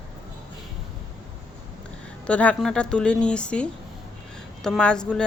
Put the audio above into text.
তো ঢাকনাটা তুলে নিয়েছি। তো মাছগুলো।